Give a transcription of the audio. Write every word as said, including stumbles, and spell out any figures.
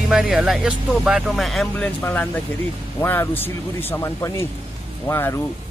बिमारीहरूलाई यस्तो बाटोमा एम्बुलेन्समा लाँदाखेरि उहाँहरू सिलगढीसम्म पनि उहाँहरू।